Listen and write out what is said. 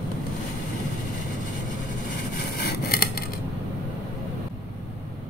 (no speech)